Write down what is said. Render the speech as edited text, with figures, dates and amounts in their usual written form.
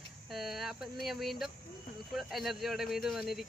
അപ്പം ഇന്ന് ഞാൻ വീണ്ടും ഫുൾ എനർജിയോടെ വീണ്ടും വന്നിരിക്കും.